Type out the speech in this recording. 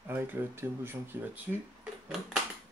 Avec le petit bouchon qui va dessus. Hop.